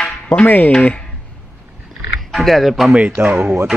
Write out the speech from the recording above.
Pami! Mitä se Pami touhuu?